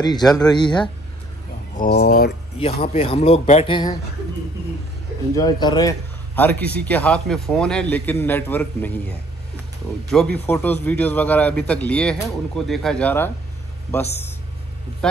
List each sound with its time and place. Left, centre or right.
0.2 s a man's voice: centre
0.5 s speech: centre
1.8 s speech: left
2.6 s a man's voice: left
5.3 s a man's voice: centre
10.4 s a man's voice: centre